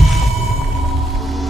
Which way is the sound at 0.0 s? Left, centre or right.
Centre.